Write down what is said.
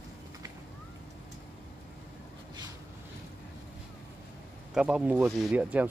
Các bác mua thì điện cho em.